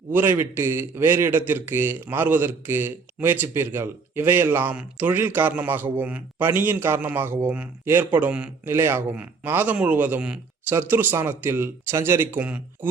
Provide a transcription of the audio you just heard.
ஊரை விட்டு வேறு இடத்திற்கு மாறுவதற்கு முயற்சிப்பீர்கள். இவையெல்லாம் தொழில் காரணமாகவும் பணியின் காரணமாகவும் ஏற்படும் நிலையாகும். மாதம் முழுவதும் சத்துருஸ்தானத்தில் சஞ்சரிக்கும்.